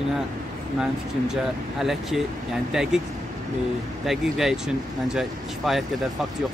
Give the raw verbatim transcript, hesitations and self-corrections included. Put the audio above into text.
Günə mənim fikrimcə hələ ki, yəni dəqiq e, dəqiq rəy üçün məncə kifayət qədər fakt yoxdur.